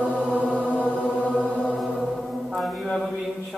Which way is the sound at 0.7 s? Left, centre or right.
Left.